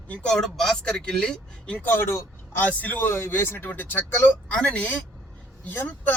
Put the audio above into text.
ఇంకొకడు భాస్కర్ కిల్లి, ఇంకొకడు ఆ సిలువ వేసినటువంటి చెక్కలు అని ఎంత.